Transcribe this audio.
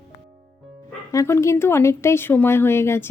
এখন কিন্তু অনেকটাই সময় হয়ে গেছে।